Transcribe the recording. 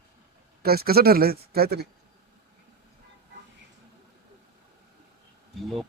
काय कसं ठरलंय काहीतरी? लोक.